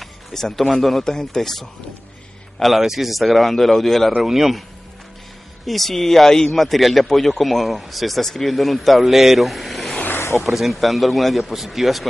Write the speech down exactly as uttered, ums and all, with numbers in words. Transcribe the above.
Están tomando notas en texto a la vez que se está grabando el audio de la reunión. Y si hay material de apoyo, como se está escribiendo en un tablero o presentando algunas diapositivas con